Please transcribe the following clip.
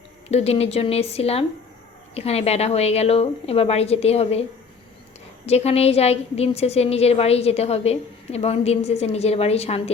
দুদিনের জন্য এসেছিলাম, এখানে বেড়া হয়ে গেল, এবার বাড়ি যেতে হবে। যেখানেই যাই দিন শেষে নিজের বাড়ি যেতে হবে এবং দিন শেষে নিজের বাড়ি শান্তি।